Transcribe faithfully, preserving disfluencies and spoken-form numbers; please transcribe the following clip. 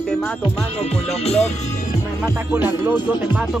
Te mato, mano, con los Glock. Me mata con la Glock, yo te mato.